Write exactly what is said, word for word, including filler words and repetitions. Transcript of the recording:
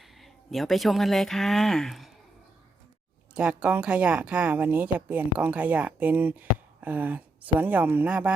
เดี๋ยวไปชมกันเลยค่ะ จากกองขยะค่ะ วันนี้จะเปลี่ยนกองขยะเป็น สวนหย่อมหน้าบ้าน